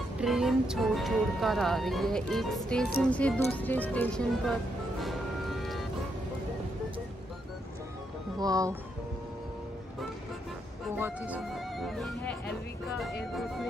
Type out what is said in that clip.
Train छोड़ छोड़ कर आ रही है एक स्टेशन से दूसरे स्टेशन पर। वाह, बहुत ही सुंदर। ये है एलविका एयरपोर्ट में।